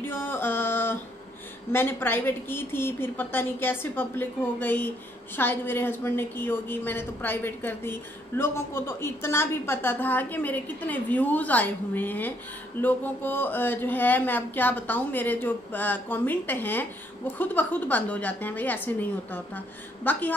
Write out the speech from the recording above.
Video मैंने private की थी, फिर पता नहीं कैसे पब्लिक हो गई, शायद मेरे हस्बैंड ने की होगी, मैंने तो प्राइवेट कर दी। लोगों को तो इतना भी पता था कि मेरे कितने व्यूज़ आए हुए हैं। लोगों को जो है मैं अब क्या बताऊं, मेरे जो कमेंट हैं वो खुद ब खुद बंद हो जाते हैं। भाई ऐसे नहीं होता होता। बाकी।